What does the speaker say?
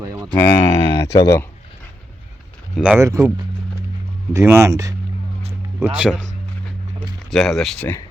হ্যাঁ চলো, লাভের খুব ডিমান্ড, বুঝছো? জাহাজ আসছে।